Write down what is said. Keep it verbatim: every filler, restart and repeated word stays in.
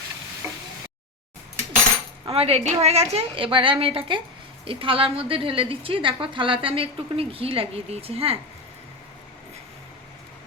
আমার রেডি হয়ে গেছে। এবারে আমি এটাকে এই থালার মধ্যে ঢেলে দিচ্ছি। দেখো, থালাতে আমি একটুখানি ঘি লাগিয়ে দিয়েছি, হ্যাঁ।